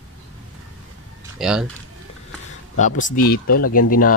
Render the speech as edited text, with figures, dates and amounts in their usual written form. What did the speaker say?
Ayan. Tapos dito, lagyan din.